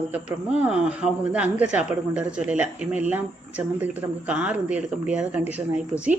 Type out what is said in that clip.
அதுக்கப்புறமா அவங்க வந்து அங்கே சாப்பாடு கொண்டு வர சொல்லலை. இனிமேல் எல்லாம் சுமந்துக்கிட்டு நமக்கு கார் வந்து எடுக்க முடியாத கண்டிஷன் ஆகிப்போச்சு.